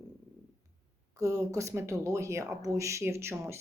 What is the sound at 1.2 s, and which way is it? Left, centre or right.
Speech, right.